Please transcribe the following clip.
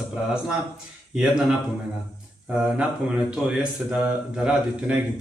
Prazna. I jedna napomena. Napomena je to jeste da radite negdje u